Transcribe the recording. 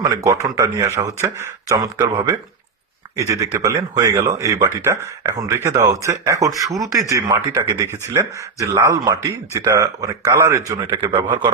মানে গঠনটা নিয়ে আসা হচ্ছে চমৎকার ভাবে। এই যে দেখতে পেলেন, হয়ে গেল এই বাটিটা, এখন রেখে দেওয়া হচ্ছে। এখন শুরুতে যে মাটিটাকে দেখেছিলেন, যে লাল মাটি, যেটা মানে কালারের জন্য এটাকে ব্যবহার করা।